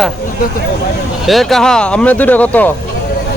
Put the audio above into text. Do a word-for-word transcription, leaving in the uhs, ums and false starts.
এ কাহা, আপনি দুইটা কত?